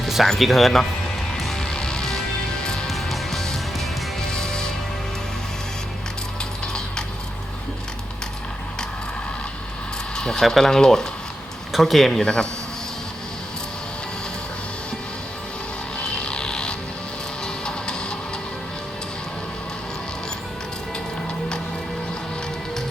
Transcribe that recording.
3 กิกะเฮิรตซ์เนาะ นะครับกำลังโหลด เข้าเกมอยู่นะครับ